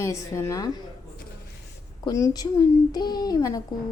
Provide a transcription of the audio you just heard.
వేస్తున్నా. కొంచెం అంటే మనకు.